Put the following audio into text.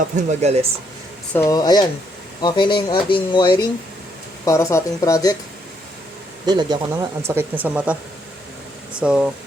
Magalis. So, ayan. Okay na yung ating wiring para sa ating project. Hindi, lagyan ko na nga. Ang sakit niya sa mata. So,